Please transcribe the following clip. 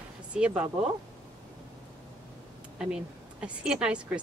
I see a bubble. I mean, I see an ice crystal.